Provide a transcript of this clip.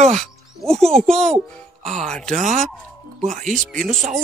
Ada bayi Spinosaurus.